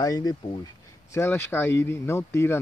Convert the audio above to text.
Caem depois. Se elas caírem, não tira.